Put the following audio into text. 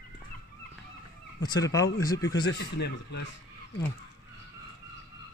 What's it about? Is it because it's the name of the place? Oh.